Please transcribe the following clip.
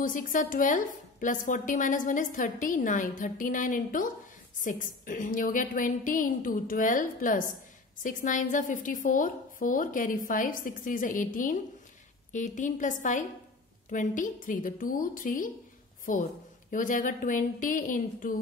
2 6 are 12 plus 40 minus 1 is 39, 39 into 6 ये हो गया 20 into 12 plus 6 9 are 54, 4 carry 5, 6 3 18, 18 plus 5 23, तो 2 3 4 ये हो जाएगा 20 into।